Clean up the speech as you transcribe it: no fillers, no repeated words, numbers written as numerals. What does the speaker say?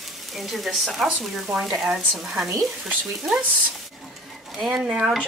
Into this sauce, we are going to add some honey for sweetness. And now